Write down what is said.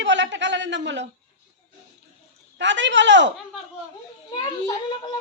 বলো, একটা কালারের নাম বলো, তাড়াতাড়ি বলো।